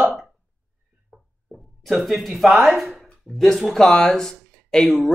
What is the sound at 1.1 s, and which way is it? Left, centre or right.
Music, centre.